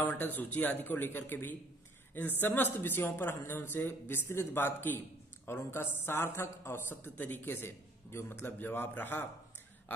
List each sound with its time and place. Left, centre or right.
0.0 s a man's voice: left